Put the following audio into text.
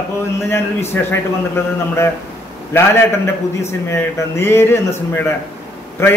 അപ്പോൾ ഇന്ന് ഞാനൊരു വിശേഷമായിട്ട് വന്നിട്ടുള്ളത് നമ്മുടെ ലാലേട്ടന്റെ പുതിയ സിനിമയായിട്ട് നേര് എന്ന സിനിമയുടെ.